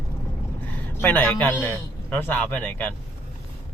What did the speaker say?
ไปไหนกันเนี่ยน้องสาวไปไหนกัน